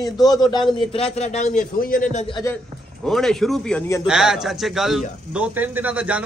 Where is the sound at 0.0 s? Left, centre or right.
Centre; by 2.2 s left.